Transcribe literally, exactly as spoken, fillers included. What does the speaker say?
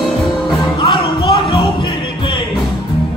I don't want no pity, babe.